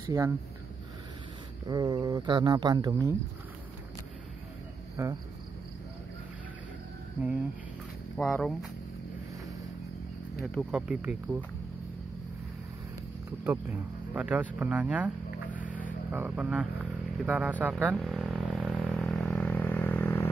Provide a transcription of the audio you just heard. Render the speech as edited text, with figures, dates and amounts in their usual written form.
Kasihan karena pandemi. Ini warung yaitu Kopi Beko tutup ya. Padahal sebenarnya kalau pernah kita rasakan.